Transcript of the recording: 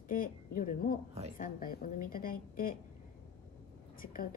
て夜も3杯お飲みいただいて、チェックアウト。